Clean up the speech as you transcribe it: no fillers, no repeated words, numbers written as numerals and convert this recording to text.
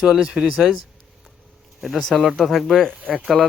44 free size. এটা স্যালোয়ারটা থাকবে এক কালার।